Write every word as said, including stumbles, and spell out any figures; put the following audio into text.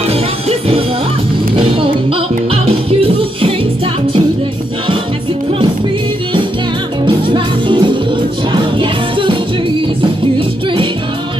Wrap this mother up. Oh, oh, oh, you can't stop today. As it comes speeding down the track. Yesterday's history.